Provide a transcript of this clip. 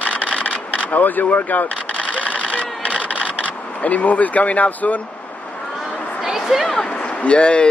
How was your workout? Any movies coming out soon? Stay tuned. Yay!